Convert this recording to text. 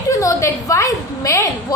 To know that why man